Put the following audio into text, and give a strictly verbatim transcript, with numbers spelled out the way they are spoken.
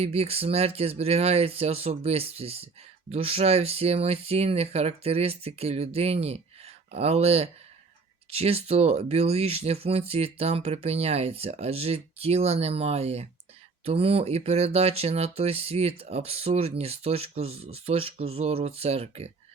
Бік смерті зберігається особистість, душа і всі емоційні характеристики людині, але чисто біологічні функції там припиняються, адже тіла немає. Тому і передачі на той світ абсурдні з точки, з точки зору церкви.